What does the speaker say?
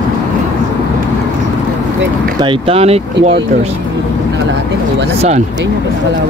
Titanic Quarters. Nakalahati, nakuha na. Saan? Ayun yung kinakalawang.